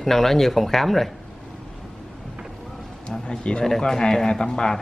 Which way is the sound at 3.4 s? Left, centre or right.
Left.